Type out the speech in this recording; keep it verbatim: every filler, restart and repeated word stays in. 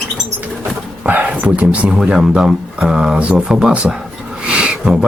Потім снігурям дам а, зоофобаса. О,